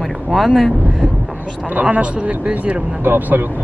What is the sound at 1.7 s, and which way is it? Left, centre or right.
Speech, right.